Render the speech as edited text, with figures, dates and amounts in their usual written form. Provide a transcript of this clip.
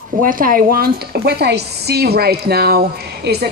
What I see right now is a